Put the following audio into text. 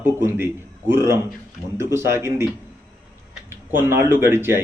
తప్పుకుంది. గుర్రం ముందుకు సాగింది. కొన్నాళ్లు గడిచాయి.